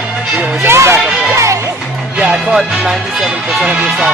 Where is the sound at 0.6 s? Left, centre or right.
Right.